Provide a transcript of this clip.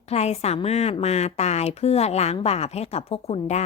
ใครสามารถมาตายเพื่อล้างบาปให้กับพวกคุณได้